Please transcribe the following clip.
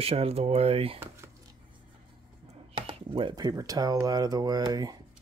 Out of the way. Wet paper towel out of the way.